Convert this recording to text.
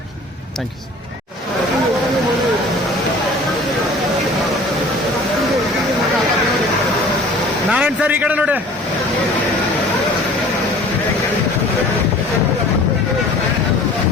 Thank you. Narayan sir, ಈ ಕಡೆ ನೋಡಿ.